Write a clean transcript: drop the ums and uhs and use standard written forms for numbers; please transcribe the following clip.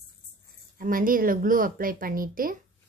நம்ம வந்து இதில் க்ளூ அப்ளை பண்ணிவிட்டு.